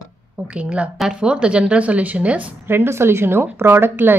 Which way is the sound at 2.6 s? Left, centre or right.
Right.